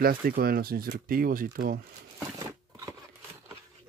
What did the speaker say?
Plástico de los instructivos y todo.